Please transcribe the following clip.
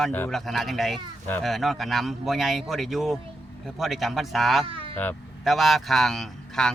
อนอยู่ลักษณะจังใด ครับ เออนอนกระนำบ่ใหญ่พอได้อยู่พอได้จำพรรษา ครับ แต่ว่าข้างข้าง